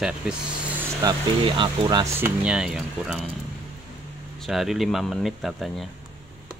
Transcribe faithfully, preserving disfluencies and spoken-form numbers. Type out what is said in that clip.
Servis, tapi akurasinya yang kurang. Sehari lima menit katanya.